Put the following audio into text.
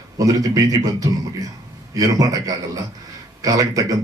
ಒಂದು ರೀತಿ ಭೀತಿ ಬಂತು ನಮಗೆ. ಏನು ಮಾಡೋಕ್ಕಾಗಲ್ಲ, ಕಾಲಕ್ಕೆ ತಕ್ಕಂತೆ.